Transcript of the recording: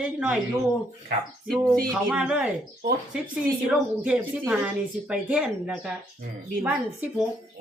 น้อยอยู่ ครับ อยู่เขามาเลย โอ้ 14สิลงกรุงเทพ15นี่สิไปเท่นแล้วก็ อืม บิน บ้าน16